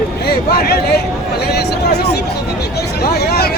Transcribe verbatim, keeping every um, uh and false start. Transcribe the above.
Eh, Van, balik. Balik.